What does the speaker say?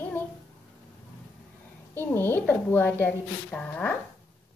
Ini. Ini terbuat dari pita.